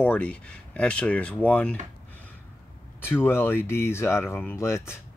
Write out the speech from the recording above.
Actually, there's 1, 2 LEDs out of them lit.